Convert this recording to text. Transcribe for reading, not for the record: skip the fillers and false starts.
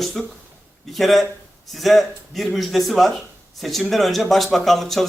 Konuştuk. Bir kere size bir müjdesi var. Seçimden önce Başbakanlık